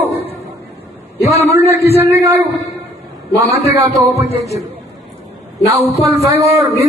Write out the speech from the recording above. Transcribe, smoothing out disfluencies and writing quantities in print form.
ఇవాళ మొన్న కిషన్ రెడ్డి గారు మా మంత్రి గారితో ఓపెన్ చేయించారు. నా ఉప్పల్ ఫ్లైఓవర్.